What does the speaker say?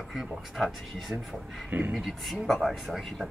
Kühlbox tatsächlich sinnvoll. Im Medizinbereich, sage ich Ihnen.